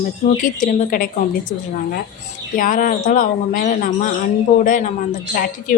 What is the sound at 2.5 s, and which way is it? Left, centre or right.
A woman's voice, left.